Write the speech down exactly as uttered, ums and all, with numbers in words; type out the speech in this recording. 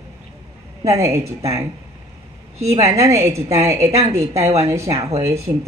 咱的下一代，希望咱的下一代会当伫台湾的社会，甚。